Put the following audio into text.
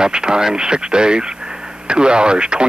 Elapsed time 6 days, 2 hours, 20.